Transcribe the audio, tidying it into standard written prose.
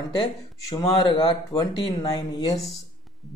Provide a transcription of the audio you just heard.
అంటే సుమారుగా 29 ఇయర్స్.